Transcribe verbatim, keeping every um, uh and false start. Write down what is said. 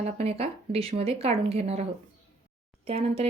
आपण एका डिशमध्ये काढून घेणार आहोत. त्यानंतर.